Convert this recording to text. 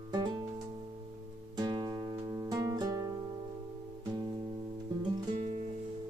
(no speech)